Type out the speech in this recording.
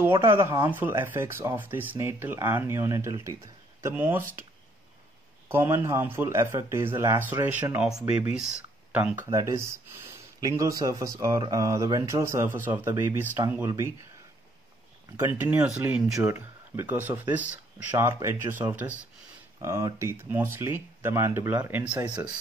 What are the harmful effects of this natal and neonatal teeth? The most common harmful effect is the laceration of baby's tongue, that is lingual surface or the ventral surface of the baby's tongue will be continuously injured because of this sharp edges of this teeth, mostly the mandibular incisors.